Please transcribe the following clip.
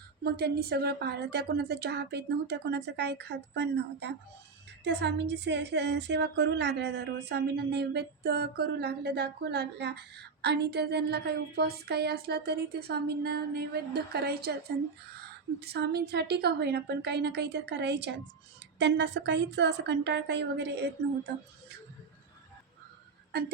मग त्यांनी सगळं पाळलं. त्या कोणाचा चहा पित नव्हत्या, कोणाचं काही खात पण नव्हत्या. त्या स्वामींची सेवा करू लागल्या दररोज. स्वामींना नैवेद्य करू लागल्या, दाखवू लागल्या. आणि त्या त्यांना काही उपवास काही असला तरी ते स्वामींना नैवेद्य करायच्याच. आणि स्वामींसाठी का होईना पण काही ना काही त्या करायच्याच. त्यांना असं काहीच असं कंटाळा काही वगैरे येत नव्हतं. आणि.